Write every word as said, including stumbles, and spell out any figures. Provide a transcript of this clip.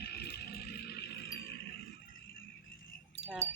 Ha.